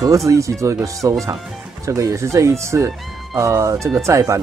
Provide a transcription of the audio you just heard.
盒子一起做一个收藏。这个也是这一次，这个再版。